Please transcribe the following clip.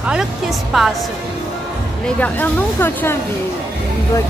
Olha que espaço legal. Eu nunca tinha visto.